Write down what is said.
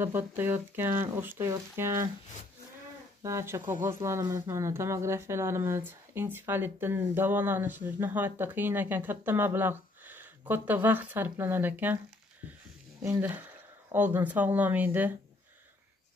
Obodda yotgan, O'shda yotgan barcha qog'ozlarimiz, mana tomografiyalarimiz, ensefalitdan davolanish nihoyatda qiyin ekan, katta mablag', katta vaqt sarflanar ekan. Endi oldin sog'lom edi.